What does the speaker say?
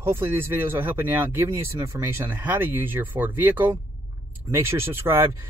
Hopefully these videos are helping you out, giving you some information on how to use your Ford vehicle. Make sure you subscribe.